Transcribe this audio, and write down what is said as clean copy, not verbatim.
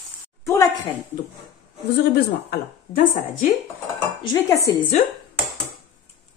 Pour la crème, donc vous aurez besoin alors d'un saladier. Je vais casser les œufs.